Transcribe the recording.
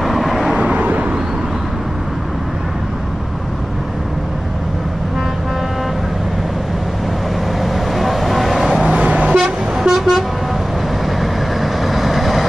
(no speech)